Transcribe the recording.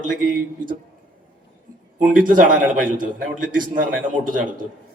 की इथं कुंडीतलं झाड आणायला पाहिजे होतं. नाही म्हटलं, दिसणार नाही ना, मोठं झाड होतं.